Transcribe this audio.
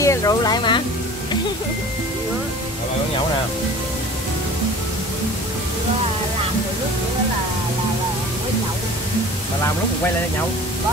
Rượu lại mà. Rồi con nhậu nè. Làm một lúc nữa là mới nhậu. Mà làm lúc quay lại nhậu.